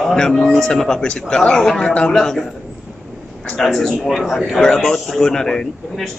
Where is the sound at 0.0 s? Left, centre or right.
Centre.